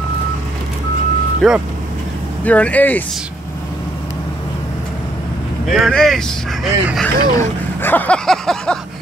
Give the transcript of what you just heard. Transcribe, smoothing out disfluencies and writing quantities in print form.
You're an ace. You're an ace. Maybe.